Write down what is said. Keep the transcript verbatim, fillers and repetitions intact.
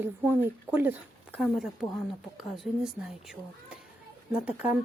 Червоний колір камера погано показує, не знаю чого. Вона така.